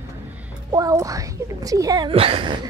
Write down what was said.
Well, you can see him.